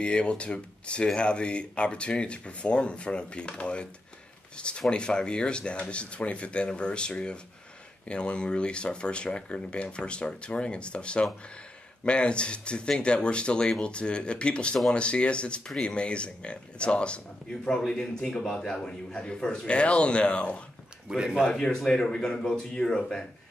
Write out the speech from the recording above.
Be able to have the opportunity to perform in front of people. It's 25 years now. This is the 25th anniversary of when we released our first record and the band first started touring and stuff. So, man, to think that we're still able to, that people still want to see us, it's pretty amazing, man. It's awesome. You probably didn't think about that when you had your first rehearsal. Hell no. We 25 years later, we're gonna go to Europe and